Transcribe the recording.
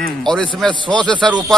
और इसमें 100 से सर ऊपर।